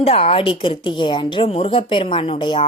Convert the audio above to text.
இந்த ஆடி கிருத்திகை அன்று முருகப்பெருமானுடைய